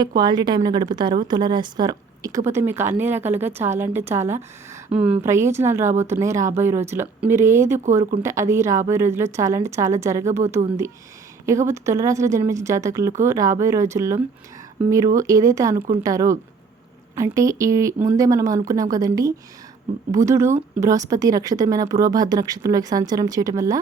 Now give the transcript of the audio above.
Quality టైంని గడుపుతారు తులరాశి వారు. ఇకపోతే మీకు అన్ని రకాలుగా చాలా అంటే చాలా ప్రయోజనాలు రాబోతున్నాయి రాబోయే రోజుల్లో. మీరు ఏది కోరుకుంటే అది రాబోయే రోజుల్లో చాలా అంటే చాలా జరగబోతూ ఉంది. ఇకపోతే తులరాశిలో జన్మించిన జాతకులకు రాబోయే రోజుల్లో మీరు ఏదైతే అనుకుంటారో, అంటే ఈ ముందే మనం అనుకున్నాం కదండి, బుధుడు బృహస్పతి నక్షత్రమైన పూర్వభాద్ర నక్షత్రంలోకి సంచారం చేయడం వల్ల.